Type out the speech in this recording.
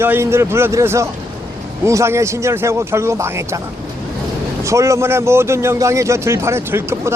여인들을 불러들여서 우상의 신전을 세우고 결국은 망했잖아. 솔로몬의 모든 영광이 저 들판의 들끝보다.